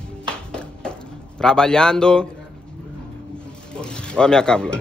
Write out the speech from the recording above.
Trabalhando. Olha a minha cábula.